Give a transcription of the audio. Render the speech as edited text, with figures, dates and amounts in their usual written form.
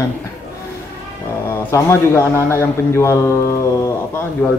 Sama juga anak-anak yang penjual apa, jual.